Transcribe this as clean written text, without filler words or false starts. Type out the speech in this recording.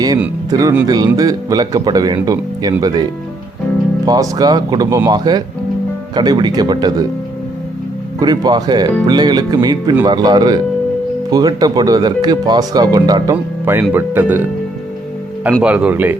ஏன் திருவிருந்திலிருந்து விலக்கப்பட வேண்டும் என்பதே. பாஸ்கா குடும்பமாக கடைபிடிக்கப்பட்டது. குறிப்பாக பிள்ளைகளுக்கு மீட்பின் வரலாறு புகட்டப்படுவதற்கு பாஸ்கா கொண்டாட்டம் பயன்பட்டது. அன்பார்ந்தவர்களே,